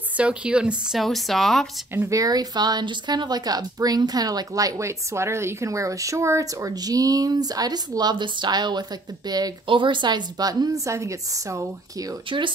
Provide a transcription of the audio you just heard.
So cute and so soft and very fun. Just kind of like a spring kind of like lightweight sweater that you can wear with shorts or jeans. I just love the style with like the big oversized buttons. I think it's so cute. True to